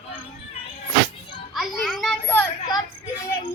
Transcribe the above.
ಅಲ್ಲಿ ಇನ್ನೊಂದು ತೋರಿಸ್ತೀನಿ.